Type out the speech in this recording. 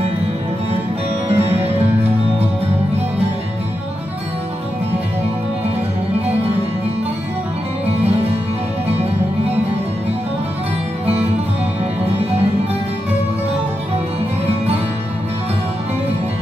(no speech)